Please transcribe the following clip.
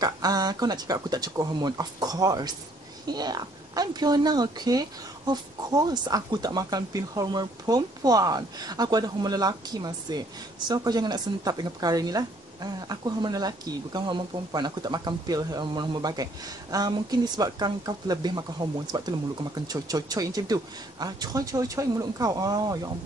Kau nak cakap aku tak cukup hormon? Of course. Yeah, I'm pure now, okay? Of course aku tak makan pil hormon perempuan. Aku ada hormon lelaki masih. So kau jangan nak sentap dengan perkara ni lah. Aku hormon lelaki, bukan hormon perempuan. Aku tak makan pil hormon-hormon bagai. Mungkin disebabkan kau terlebih makan hormon, sebab tu lah mulut kau makan coy coy coy macam tu. Coy coy coy mulut kau. Oh, ya ampun.